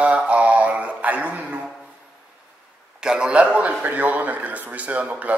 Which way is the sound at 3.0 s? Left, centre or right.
Centre.